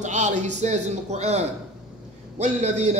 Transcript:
Ta'ala, he says in the Quran, وَالَّذِينَ.